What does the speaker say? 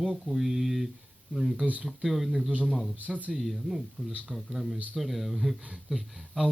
Боку, і конструктиву від них дуже мало. Все це є. Ну, про Ляшка окрема історія. Тож,